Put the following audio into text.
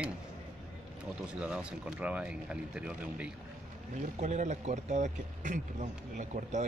Otro ciudadano se encontraba al interior de un vehículo. Mayor, ¿cuál era la coartada que, perdón, la coartada?